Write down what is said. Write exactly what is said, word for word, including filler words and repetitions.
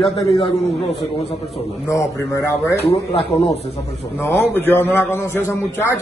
¿Ya has tenido algún roce con esa persona? No, primera vez. ¿Tú la conoces, esa persona? No, yo no la conocí a esa muchacha.